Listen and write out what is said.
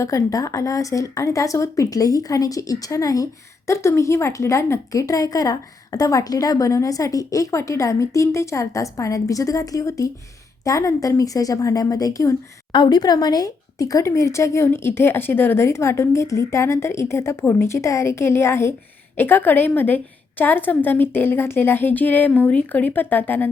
कंटाळा आला असेल आणि त्यासोबत पिठलेही खाण्याची इच्छा नाही तर तुम्ही ही वाटली डाळ नक्की ट्राय करा. आता वाटली डाळ बनवण्यासाठी एक वाटी डाळ मी 3 ते 4 तास पाण्यात भिजत घातली होती. त्यानंतर मिक्सरच्या भांड्यामध्ये घेऊन आवडीप्रमाणे तिखट मिरच्या घेऊन इथे अशी दरदरीत वाटून घेतली. त्यानंतर इथे आता फोडणीची तयारी केली आहे. एका कढईमध्ये 4 चमचा मी तेल घातलेलं आहे, जिरे, मोहरी, कढीपत्ता, त्यानंतर.